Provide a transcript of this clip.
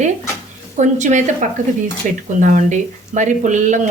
కొంచెం అయితే పక్కకు తీసి పెట్టుకుందామండి. మరి పుల్లంగా.